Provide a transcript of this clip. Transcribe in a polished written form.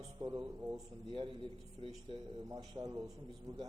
Spor olsun, diğer ileriki süreçte maçlarla olsun biz burada.